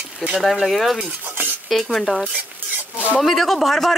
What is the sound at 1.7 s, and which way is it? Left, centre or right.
Speech, centre.